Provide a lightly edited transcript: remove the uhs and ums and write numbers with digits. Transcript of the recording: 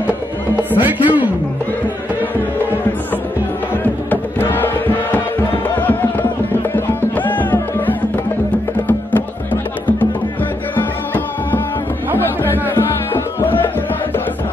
Thank you.